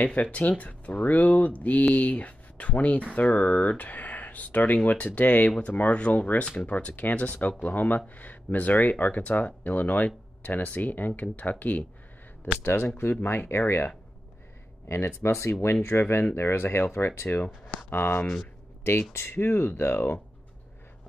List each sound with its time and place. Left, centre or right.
0.0 s speech: left
12.6 s speech: left
14.9 s speech: left
17.8 s speech: left
18.2 s speech: centre
19.3 s speech: left